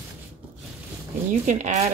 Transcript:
And you can add